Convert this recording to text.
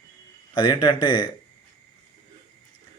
అదేంటంటే,